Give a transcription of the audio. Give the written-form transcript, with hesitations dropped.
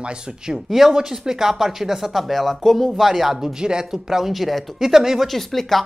Mais sutil. E eu vou te explicar a partir dessa tabela como variar do direto para o indireto e também vou te explicar